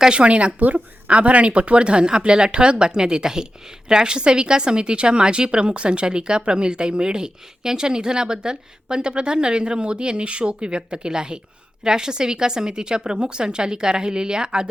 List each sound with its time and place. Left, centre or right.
0.1 s a woman's voice: right